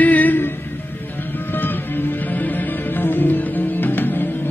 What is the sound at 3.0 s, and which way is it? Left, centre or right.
Music, left.